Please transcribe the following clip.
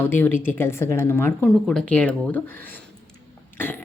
ಯಾವುದೇ ರೀತಿಯ ಕೆಲಸಗಳನ್ನು ಮಾಡಿಕೊಂಡು ಕೂಡ ಕೇಳಬಹುದು.